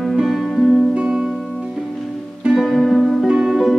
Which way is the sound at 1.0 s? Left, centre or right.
Centre.